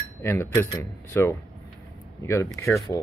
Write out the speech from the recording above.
and the piston. So you got to be careful.